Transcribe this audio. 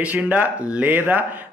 చేసిండా లేదా?